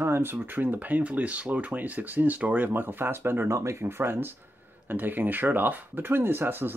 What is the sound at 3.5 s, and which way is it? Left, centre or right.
Speech, right.